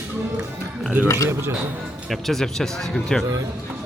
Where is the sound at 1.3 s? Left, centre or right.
Right.